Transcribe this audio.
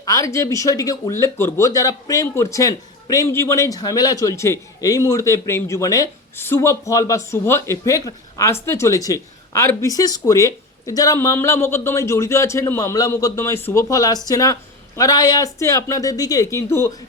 আর যে বিষয়টিকে উল্লেখ করব, যারা প্রেম করছেন, প্রেম জীবনে ঝামেলা চলছে, এই মুহূর্তে প্রেম জীবনে শুভ ফল বা শুভ এফেক্ট আসতে চলেছে। আর বিশেষ করে যারা মামলা মোকদ্দমায় জড়িত আছেন, মামলা মোকদ্দমায় শুভ ফল আসছে না, রায় আসছে আপনাদের দিকে, কিন্তু